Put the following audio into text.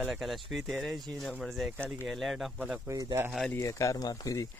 کله کله شپې تیرې شي نو موټرسایکل کې لایټ هم خپله کوي، دا حال یې کار مار کوي.